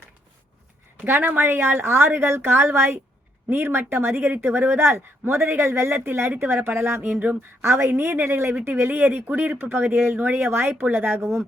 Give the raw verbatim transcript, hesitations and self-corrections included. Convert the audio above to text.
கனமழையால் ஆறுகள், கால்வாய் நீர்மட்டம் அதிகரித்து வருவதால் முதலைகள் வெள்ளத்தில் அடித்து வரப்படலாம் என்றும், அவை நீர்நிலைகளை விட்டு வெளியேறி குடியிருப்பு பகுதிகளில் நுழைய வாய்ப்புள்ளதாகவும்.